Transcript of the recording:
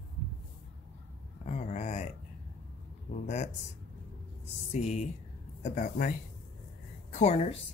All right, let's see about my corners.